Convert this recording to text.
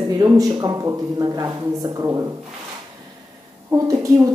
Берем еще компоты виноградные закроем. Вот такие вот.